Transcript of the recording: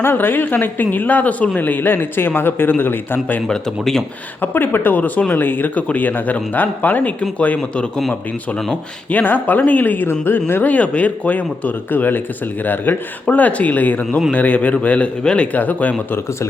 ஆனால் ரயில் கனெக்டிங் இல்லாத சூழ்நிலையில் நிச்சயமாக பேருந்துகளை தான் பயன்படுத்த முடியும். அப்படிப்பட்ட ஒரு சூழ்நிலை இருக்கக்கூடிய நகரம் தான் பழனிக்கும் கோயம்புத்தூருக்கும் அப்படின்னு சொல்லணும். ஏன்னா பழனியில் இருந்து நிறைய பேர் கோயம்புத்தூருக்கு வேலைக்கு செல்கிறார்கள். பொள்ளாச்சியில் இருந்தும் நிறைய பேர் வேலைக்காக கோயம்புத்தூருக்கு செல்கிறார்கள்.